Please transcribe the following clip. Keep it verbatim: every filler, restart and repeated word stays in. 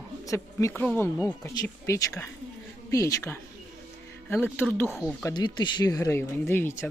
Це мікроволновка чи печка. Печка. Електродуховка дві тисячі гривень. Дивіться.